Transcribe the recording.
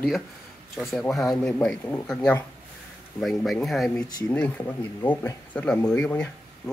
Đĩa cho xe có 27 tốc độ khác nhau. Vành bánh 29 inch, các bác nhìn lốp này rất là mới các bác nhé.